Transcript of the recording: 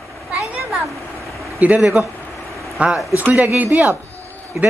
इधर देखो। हाँ, स्कूल जाके आई थी आप? इधर।